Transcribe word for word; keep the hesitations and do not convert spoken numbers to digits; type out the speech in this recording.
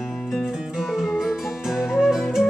(no speech)